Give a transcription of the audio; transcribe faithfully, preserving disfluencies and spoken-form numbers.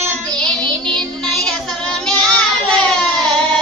ದೇವಿ ನಿನ್ನ ಹೆಸರ ಮ್ಯಾಲ.